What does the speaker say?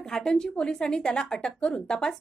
घाटंजी पोलिसांनी त्याला अटक करून तपास.